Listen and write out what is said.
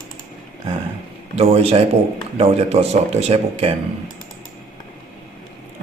เราจะตรวจสอบโดยใช้โปรแกรม